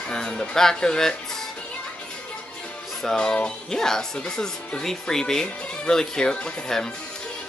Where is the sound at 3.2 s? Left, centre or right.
Centre.